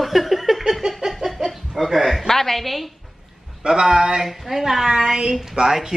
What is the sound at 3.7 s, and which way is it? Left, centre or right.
Speech, right.